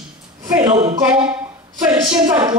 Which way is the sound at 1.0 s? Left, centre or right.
Centre.